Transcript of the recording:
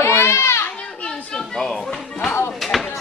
Uh-oh. Uh-oh.